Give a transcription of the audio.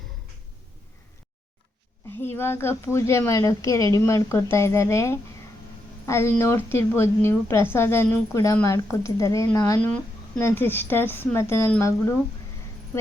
ಇವಾಗ ಪೂಜೆ ಮಾಡೋಕ್ಕೆ ರೆಡಿ ಮಾಡ್ಕೋತಾ ಇದ್ದಾರೆ. ಅಲ್ಲಿ ನೋಡ್ತಿರ್ಬೋದು ನೀವು, ಪ್ರಸಾದನೂ ಕೂಡ ಮಾಡ್ಕೋತಿದ್ದಾರೆ. ನಾನು, ನನ್ನ ಸಿಸ್ಟರ್ಸ್ ಮತ್ತು ನನ್ನ ಮಗಳು.